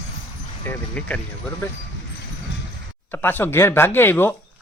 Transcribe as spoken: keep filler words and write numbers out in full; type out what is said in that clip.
ત્યાંથી નીકળીએ, બરોબર. તો પાછો ઘેર ભાગે આવ્યો.